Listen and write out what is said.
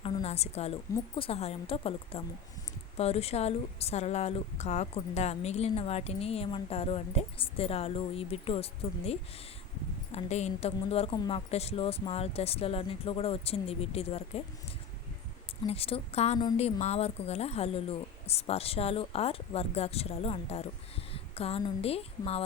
అనునాసికాలు ముక్కు సహాయంతో పలుకుతాము. పరుషాలు సరళాలు కాకుండా మిగిలిన వాటిని ఏమంటారు అంటే స్థిరాలు. ఈ బిట్టు వస్తుంది, అంటే ఇంతకు ముందు వరకు మాక్ టెస్ట్లో స్మాల్ టెస్ట్లలో అన్నింటిలో కూడా వచ్చింది ఈ బిట్ ఇదివరకే. నెక్స్ట్ కా నుండి మా వరకు గల హల్లులు స్పర్శాలు ఆర్ వర్గాక్షరాలు అంటారు. కా నుండి మా.